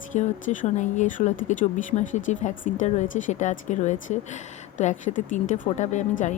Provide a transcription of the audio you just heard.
আজকে হচ্ছে সোনাইয়ের 16 থেকে 24 মাসের যে ভ্যাকসিনটা রয়েছে সেটা আজকে রয়েছে। তো একসাথে তিনটে ফোটাবে, আমি জানি।